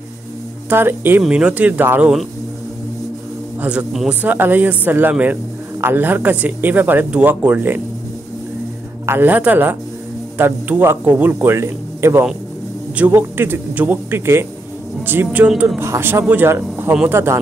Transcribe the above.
তার এই মিনতির দারুণ হযরত মুসা আলাইহিসসালামের আল্লাহর কাছে এ ব্যাপারে দোয়া করলেন। আল্লাহ তাআলা তার দোয়া কবুল করলেন এবং যুবকটিকে জীবজন্তুর ভাষা বোঝার ক্ষমতা দান।